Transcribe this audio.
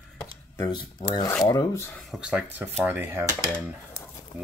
Those rare autos, looks like so far they have been